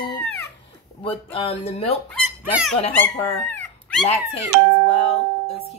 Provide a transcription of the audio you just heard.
With the milk, that's going to help her lactate as well as keep.